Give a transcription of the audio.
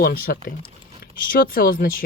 Тоншати. Що це означає?